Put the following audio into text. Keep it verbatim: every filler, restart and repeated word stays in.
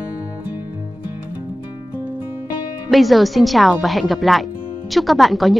Bây giờ xin chào và hẹn gặp lại. Chúc các bạn có những